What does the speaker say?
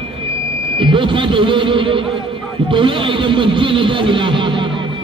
Doka daure daure a idan ban jiya na jahila.